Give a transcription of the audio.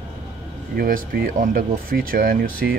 USB on the go feature, and you see